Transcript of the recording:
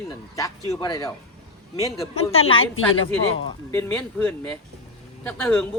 นั่นจักจื้อบ่ได้แล้ว เมนกับ มันแต่หลายปีแล้วพ่อ เป็นเมนพื้นไหมจักตะเหิงบุ